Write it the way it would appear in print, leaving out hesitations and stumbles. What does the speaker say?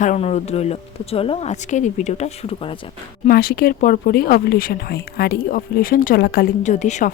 অনুরোধ রইল। তো চলো আজকের এই ভিডিওটা শুরু করা যাক। মাসিকের পরপরই ওভুলেশন হয়, আর এই ওভুলেশন চলাকালীন যদি